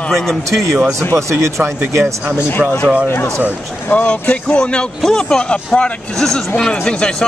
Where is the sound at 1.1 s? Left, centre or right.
Right.